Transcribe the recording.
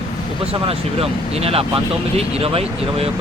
ఉపశమన శిబిరం ఈ నెల 19, 20, 21.